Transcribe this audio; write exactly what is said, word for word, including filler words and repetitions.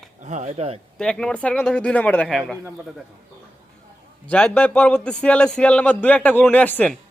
হ্যাঁ, এটা এক। তো এক নম্বর স্যার, দর্শক দুই নম্বর দেখাই আমরা। দুই নাম্বারটা দেখো। জাহিদ ভাই, পরবর্তী সিরিয়ালে সিরিয়াল নাম্বার দুই একটা গরু নিয়ে আসছেন।